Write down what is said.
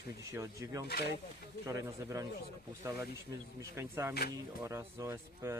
Dzisiaj od 9. Wczoraj na zebraniu wszystko poustalaliśmy z mieszkańcami oraz z OSP.